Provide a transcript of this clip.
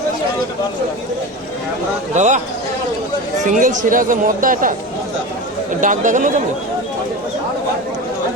দাদা, সিঙ্গেল সিরাজে মদ্দা, এটা ডাক দেখানো যাবে?